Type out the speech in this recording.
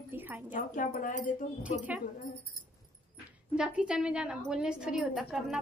दिखाएंगे। क्या बनाया दे तो ठीक है, जा किचन में जाना, बोलने से थोड़ी होता, करना।